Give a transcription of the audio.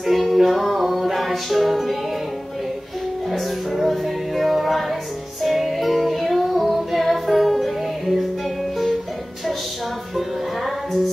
Me know that you need me. There's truth in your eyes, saying you'll never leave me. The touch of your hand.